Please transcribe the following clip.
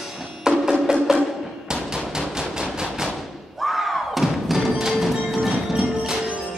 (no speech)